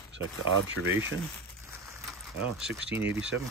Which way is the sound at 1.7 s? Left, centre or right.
Centre.